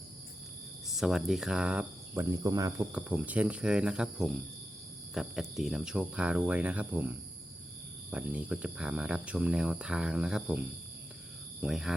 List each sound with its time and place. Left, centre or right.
0.9 s speech: centre
11.6 s speech: centre